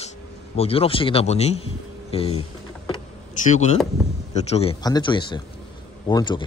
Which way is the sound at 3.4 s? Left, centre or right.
Left.